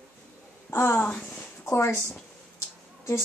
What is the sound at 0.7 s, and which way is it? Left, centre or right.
Speech, left.